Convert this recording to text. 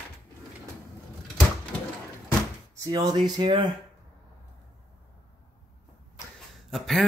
See all these here? Apparently.